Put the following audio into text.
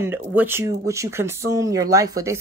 And what you consume your life with. They